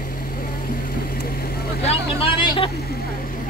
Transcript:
We're counting the money.